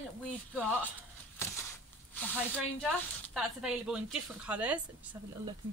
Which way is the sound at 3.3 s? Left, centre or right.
Centre.